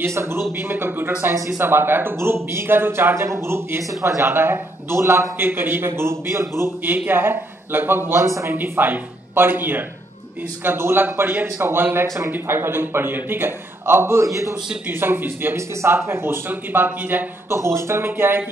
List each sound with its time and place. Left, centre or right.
0.0 s a man's voice: right
1.3 s speech: right
1.6 s a man's voice: right
6.8 s a man's voice: right
8.1 s speech: right
8.5 s a man's voice: right
14.9 s a man's voice: right
15.7 s a man's voice: right
17.5 s a man's voice: right